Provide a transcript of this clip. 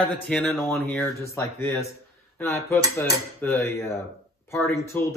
I have the tenon on here just like this, and I put the parting tool